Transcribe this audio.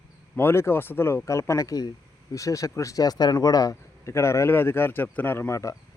మౌలిక వసతులు కల్పనకి విశేష కృషి చేస్తారని కూడా ఇక్కడ రైల్వే అధికారులు చెప్తున్నారన్నమాట.